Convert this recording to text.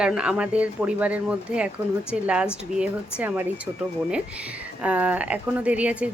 কারণ আমাদের পরিবারের মধ্যে এখন হচ্ছে লাস্ট বিয়ে হচ্ছে আমার এই ছোট বোনের। এখনও দেরি আছে।